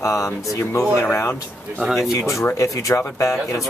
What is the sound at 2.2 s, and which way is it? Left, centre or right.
Speech, left.